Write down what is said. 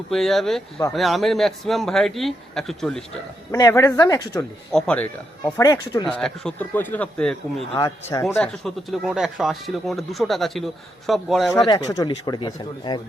পেয়ে যাবে। মানে আমের ম্যাক্সিমাম ভ্যারাইটি 140 টাকা। মানে এভারেজ দাম 140। অফারে এটা। অফারে 140 টাকা। 170 করেছিল, সব কমিয়ে দিয়েছে। কোনোটা 170 ছিল, কোনোটা 180 ছিল, কোনোটা 200 টাকা ছিল, সব গড় সব 140 করে দিয়েছেন।